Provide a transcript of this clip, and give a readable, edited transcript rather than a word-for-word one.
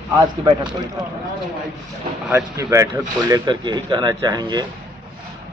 आज की बैठक को लेकर। आज की बैठक को लेकर के यही कहना चाहेंगे।